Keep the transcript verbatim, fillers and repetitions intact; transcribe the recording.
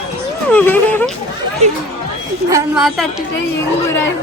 ನಾನು ಮಾತಾಡ್ತಿದ್ರೆ ಹೆಂಗ್.